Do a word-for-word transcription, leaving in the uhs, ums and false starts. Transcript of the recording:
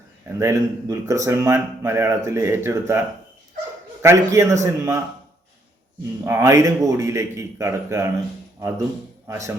എന്തായാലും ദുൽഖർ സൽമാൻ മലയാളത്തിൽ ഏറ്റെടുത്ത കൽക്കി എന്ന സിനിമ ആയിരം കോടിയിലേക്ക് കടക്കുകയാണ്. അതും ആശംസ.